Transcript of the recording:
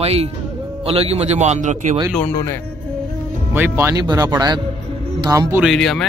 भाई अलग ही मजे मान रखे भाई लोंडो ने। भाई पानी भरा पड़ा है धामपुर एरिया में।